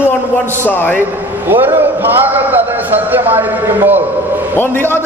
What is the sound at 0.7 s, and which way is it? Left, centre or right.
Speech, left.